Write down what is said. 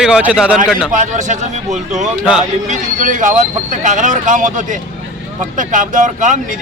गावाच्या दादांकडनं. 5 वर्षाचं मी बोलतो. लिंबी चिंचोळी गावात फक्त कागदावर काम होत होते, फक्त कागदावर काम, निधी.